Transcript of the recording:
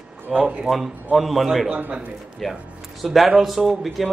On Manmedo. On Manmedo. Yeah. So that also became